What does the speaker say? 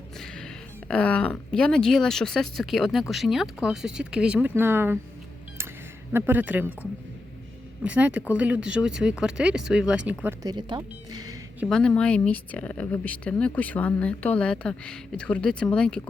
Я надіялася, що все ж таки одне кошенятко, а сусідки візьмуть на перетримку. Знаєте, коли люди живуть в своїй квартирі, в своїй власній квартирі, так? Хіба немає місця, вибачте, ну якусь ванни, туалета, відгородиться маленький.